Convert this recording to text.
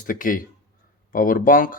Такий павербанк.